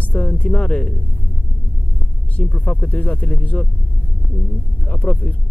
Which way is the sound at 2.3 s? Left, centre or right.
Left.